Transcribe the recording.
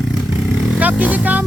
กับกิจกรรม